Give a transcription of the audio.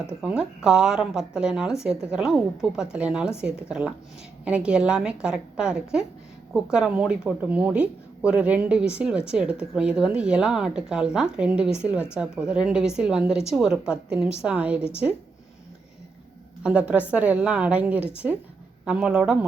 பார்த்துக்கோங்க. காரம் பத்தலைனாலும் சேர்த்துக்கிறலாம், உப்பு பத்தலைனாலும் சேர்த்துக்கிறலாம். எனக்கு எல்லாமே கரெக்டாக இருக்குது. குக்கரை மூடி போட்டு மூடி ஒரு 2 விசில் வச்சு எடுத்துக்கிறோம். இது வந்து இளம் ஆட்டுக்கால் தான். 2 விசில் வச்சா போதும். 2 விசில் வந்துருச்சு. ஒரு 10 நிமிஷம் ஆயிடுச்சு. அந்த ப்ரெஷர் எல்லாம் அடங்கிருச்சு. நம்மளோட.